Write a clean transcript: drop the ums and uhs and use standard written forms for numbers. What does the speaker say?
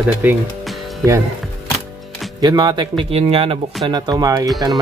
Dating. Yan. Yan mga technique, yun nga, nabuksan na to. Makikita naman.